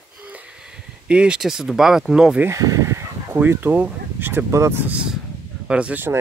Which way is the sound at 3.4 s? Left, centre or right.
Right.